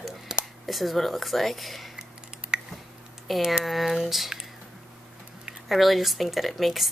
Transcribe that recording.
This is what it looks like. And I really just think that it makes